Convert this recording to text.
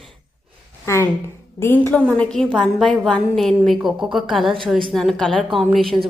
And దీంట్లో మనకి one by one నేను మీకు ఒక్కొక్క కలర్ చూపిస్తున్నాను. Colour combinations.